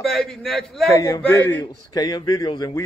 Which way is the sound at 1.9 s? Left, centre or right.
Left.